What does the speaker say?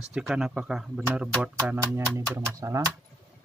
Pastikan apakah benar baut kanannya ini bermasalah.